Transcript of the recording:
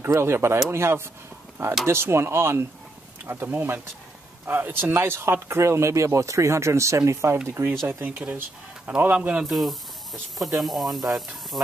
Grill here, but I only have this one on at the moment. It's a nice hot grill, maybe about 375 degrees, I think it is. And all I'm gonna do is put them on that.